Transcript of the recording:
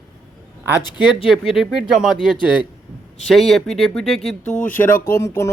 আজকের যে এফিডেভিট জমা দিয়েছে সেই এফিডেভিটে কিন্তু সেরকম কোনো